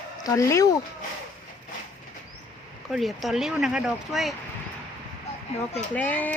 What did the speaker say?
ตอนลิ้ว ก็เรียกตอนลิ้วนะคะ ดอกสวย ดอกเล็กๆ